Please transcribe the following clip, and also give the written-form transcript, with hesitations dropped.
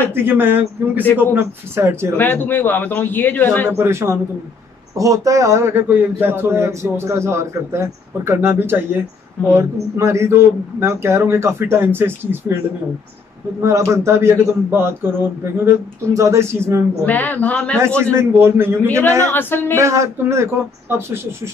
लगती कि मैं क्यों किसी को अपना सैड चेहरा। मैं तुम्हें बताऊं, ये जो है ना, मैं परेशान हूँ, तुम होता है यार, अगर कोई डेथ हो गया किसी उसका इजहार करता है और करना भी चाहिए। और तुम्हारी तो मैं कह रहा हूँ कि काफी टाइम से इस चीज फील्ड में हो, तो तुम्हारा बनता भी है कि तुम बात करो उन पे, क्योंकि तुम ज्यादा इस चीज में इन्वॉल्व। मैं इस चीज में इन्वॉल्व नहीं हूँ, क्योंकि मैं असल में तुमने देखो अब।